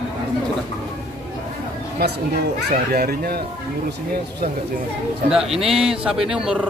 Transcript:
Untuk mencetak. Mas, untuk sehari-harinya ngurusinnya susah nggak sih, Mas? Enggak, ini sapi ini umur